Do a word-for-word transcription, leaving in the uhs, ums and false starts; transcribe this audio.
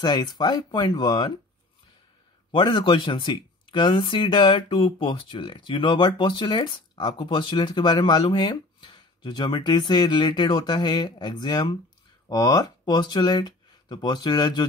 Exercise five point one. What is the question? See, consider two postulates. You know about postulates? आपको postulates के बारे में मालूम है जो ज्योमेट्री से रिलेटेड होता है, एक्सियम और पोस्टुलेट। तो पोस्टुलेट जो।